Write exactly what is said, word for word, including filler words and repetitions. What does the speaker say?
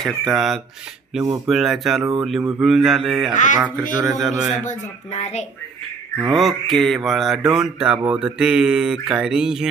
शकतात, लिंबू पिळाय चालू, लिंबू पिळून झालंय, आता भाकर चोराय चालू आहे. सोबत झोपणार आहे. ओके बाळा, don't about the take, काय टेन्शन.